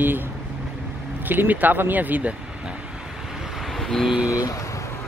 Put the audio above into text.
limitava a minha vida, né? E